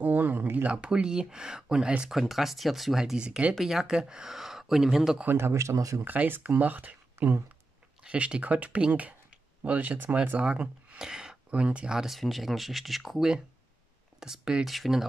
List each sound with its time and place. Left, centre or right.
0.0 s a sound: right
0.7 s speech: right
2.0 s speech: centre
3.2 s speech: right
3.5 s speech: centre
5.2 s speech: right
5.5 s speech: right
6.0 s speech: right
10.4 s speech: right
12.0 s speech: centre
14.2 s speech: centre